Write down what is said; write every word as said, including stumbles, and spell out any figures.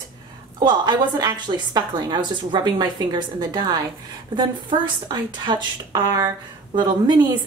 Well, I wasn't actually speckling, I was just rubbing my fingers in the dye. But then first I touched our little minis.